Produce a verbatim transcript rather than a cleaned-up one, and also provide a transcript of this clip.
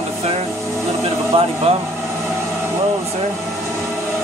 To third, a little bit of a body bump. Whoa, sir.